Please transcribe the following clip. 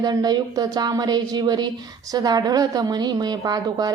दंडयुक्त चामरेची बरी सदा ढळत मणिमय पादुका.